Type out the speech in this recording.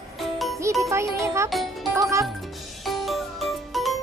นี่พี่ต้อยอยู่นี่ครับโก้ครับ